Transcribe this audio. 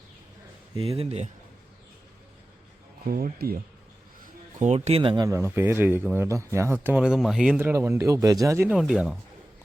ഏതിന്റെയാ? കോട്ടിയോ? കോട്ടിന്ന് എങ്ങാണ്ടാണ് പേര് എഴുതിയിരിക്കുന്നത് കേട്ടോ. ഞാൻ സത്യം പറയുന്നത് മഹീന്ദ്രയുടെ വണ്ടി. ഓ, ബജാജിന്റെ വണ്ടിയാണോ?